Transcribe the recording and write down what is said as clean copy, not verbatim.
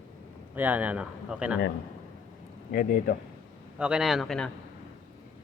Ayan, ayan, oh. Okay na. Ayan. Ngayon dito. Okay na yan, okay na.